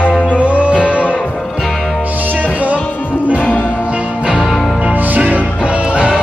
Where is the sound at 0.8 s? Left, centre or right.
Left.